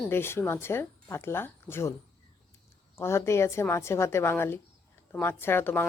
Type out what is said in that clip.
দেশি মাছের পাতলা ঝোল। কথাতেই আছে মাছে ভাতে বাঙালি, তো মাছ ছাড়া তো বাঙালি।